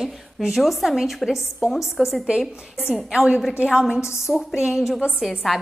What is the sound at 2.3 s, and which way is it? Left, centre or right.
A woman's voice, centre.